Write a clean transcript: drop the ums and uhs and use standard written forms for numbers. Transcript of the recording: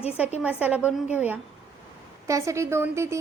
भाजीसाठी मसाला बनवून घेऊया. त्यासाठी 2 ते 3.